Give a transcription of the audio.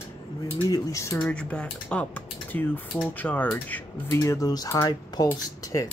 We immediately surge back up to full charge via those high pulse ticks.